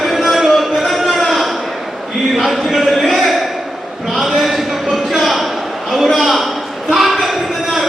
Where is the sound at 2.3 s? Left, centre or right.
Centre.